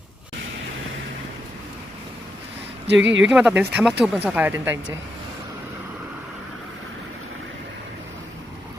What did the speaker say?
이제 여기마다 냄새 다 맡아보면서 가야 된다 이제.